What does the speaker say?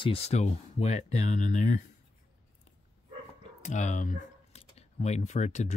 See, it's still wet down in there. I'm waiting for it to dry.